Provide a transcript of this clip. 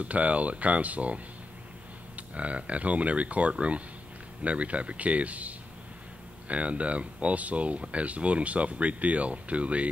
Versatile counsel, at home in every courtroom, in every type of case, and also has devoted himself a great deal to the